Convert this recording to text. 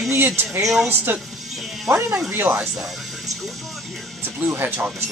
You needed Tails to... Why didn't I realize that? It's a blue hedgehog, Mr.